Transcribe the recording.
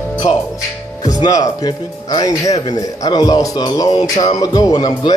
Pause. Cause nah, pimpin', I ain't having that. I done lost her a long time ago and I'm glad.